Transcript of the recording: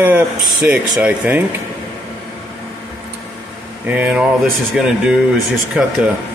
Step 6, I think. And all this is going to do is just cut the